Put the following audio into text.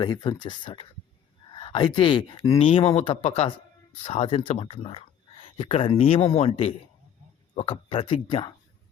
రహితం చేస్తాడు. అయితే నియమము తప్పక సాధించమంటున్నారు. ఇక్కడ నియమము అంటే ఒక ప్రతిజ్ఞ.